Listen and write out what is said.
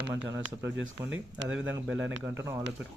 మన channel subscribe చేసుకోండి. అదేవిధంగా బెల్ అనే గంటను ఆల్ పెట్టుకోండి.